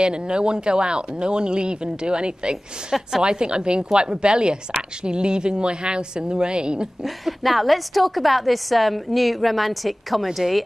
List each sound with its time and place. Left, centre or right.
0.0 s speech: right
7.0 s a woman's voice: centre